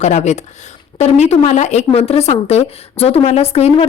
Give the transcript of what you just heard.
करावेत. तर मी तुम्हाला एक मंत्र सांगते जो तुम्हाला स्क्रीनवर.